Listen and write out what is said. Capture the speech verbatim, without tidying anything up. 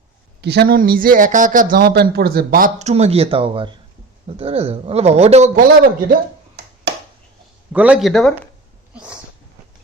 কিষাণু নিজে একা একা জামা প্যান্ট পরেছে বাথরুমে গিয়ে, তাও আবার, বুঝতে পেরেছো? বলো বাবা, ওটা গলা আবার কি? এটা গলায় কি এটা আবার?